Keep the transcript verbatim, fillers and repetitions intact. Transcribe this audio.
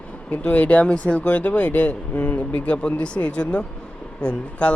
কিন্তু এটা আমি সেল করে দেবো, এটা বিজ্ঞাপন দিছি এই জন্য। কালার।